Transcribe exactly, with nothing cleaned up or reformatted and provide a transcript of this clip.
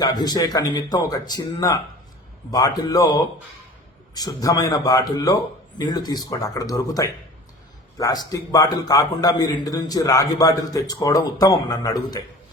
అభిషేక నిమిత్తం ఒక చిన్న బాటిల్లో, శుద్ధమైన బాటిల్లో నీళ్లు తీసుకోండి, అక్కడ దొరుకుతాయి. ప్లాస్టిక్ బాటిల్ కాకుండా మీరు ఇంటి నుంచి రాగి బాటిల్ తెచ్చుకోవడం ఉత్తమం నన్ను అడుగుతాయి.